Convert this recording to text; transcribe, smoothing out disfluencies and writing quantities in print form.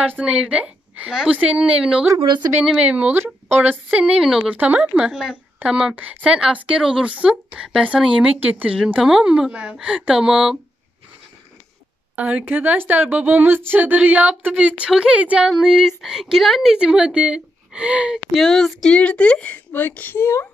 Yaparsın evde. Bu senin evin olur, burası benim evim olur. Orası senin evin olur, tamam mı? Tamam. Tamam. Sen asker olursun. Ben sana yemek getiririm, tamam mı? Tamam. Tamam. Arkadaşlar babamız çadırı yaptı. Biz çok heyecanlıyız. Gir anneciğim hadi. Yağız girdi. Bakayım.